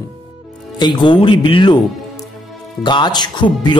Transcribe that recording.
এই গৌরী বিল্ল গাছ খুব বিরল।